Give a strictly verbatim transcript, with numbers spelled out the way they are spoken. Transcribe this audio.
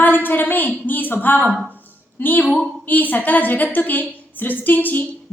పరిపాలించడమే నీ స్వభావం. నీవు ఈ సకల జగత్తుకే సృష్టించి.